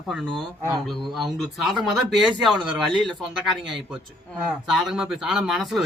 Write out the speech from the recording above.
பண்ணணும், அவங்களுக்கு சாதகமா தான் பேசி ஆகணும், வேற வழி இல்ல, சொந்தக்காரங்க ஆகி போச்சு. சாதகமா பேச, ஆனா மனசுல.